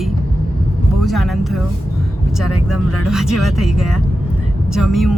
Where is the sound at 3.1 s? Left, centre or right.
Centre.